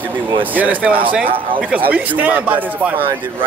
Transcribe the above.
Give me 1 second. You understand what I'm saying? Because we stand by this Bible.